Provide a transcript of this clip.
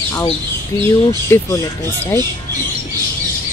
How beautiful it is, right?